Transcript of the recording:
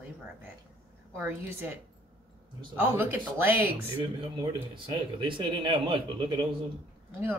Flavor of it. Or use it. Oh, look at the legs. Maybe more than it said, because they said it didn't have much, but look at those. Look at